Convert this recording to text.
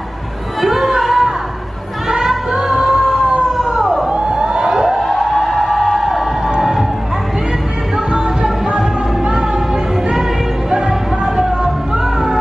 2, 1. And this is the launch of Mother of Pearl Series by Mother of Pearl.